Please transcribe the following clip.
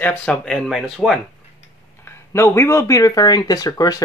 F sub n minus 1. Now we will be referring this recursive